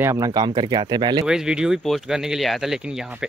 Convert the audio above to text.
अपना काम करके आते हैं पहले। तो इस वीडियो भी पोस्ट करने के लिए आया था, लेकिन यहाँ पे।